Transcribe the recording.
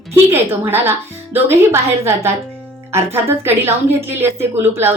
ठीक आहे, तो म्हणाला. दोघेही बाहेर जातात. अर्थातच कडी लावून घेतलेली असते, कुलूप लावलेलं.